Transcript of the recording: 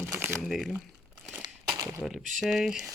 Pek emin değilim. Bu böyle bir şey.